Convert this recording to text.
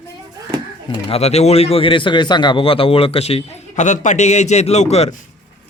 आता ते ओळख वगैरे सगळे सांगा बघू आता ओळख कशी. हातात पाटी घ्यायची आहेत लवकर.